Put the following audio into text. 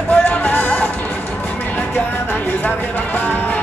Pojana, minä käännänkin särkevän pään.